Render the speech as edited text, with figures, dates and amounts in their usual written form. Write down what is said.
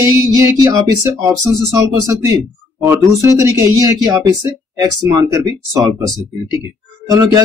ये है कि आप इससे ऑप्शन से सॉल्व कर सकते हैं और दूसरा तरीका ये है कि आप इससे x मानकर भी सॉल्व कर सकते हैं, ठीक है। तो हम लोग क्या